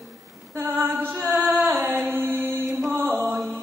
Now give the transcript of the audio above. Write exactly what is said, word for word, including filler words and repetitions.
Także i moi.